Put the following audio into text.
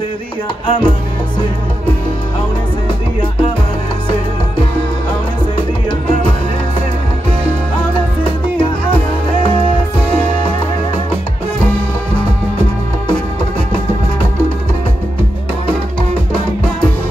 Día amanece, aún ese día amanece, aún ese día amanece, aún ese día amanece.